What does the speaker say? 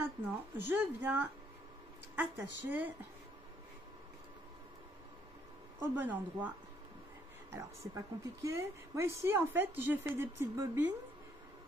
Maintenant, je viens attacher au bon endroit. Alors, c'est pas compliqué. Moi ici, en fait, j'ai fait des petites bobines.